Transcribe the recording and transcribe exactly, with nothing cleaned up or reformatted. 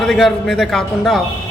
గారి మీద కాకుండా.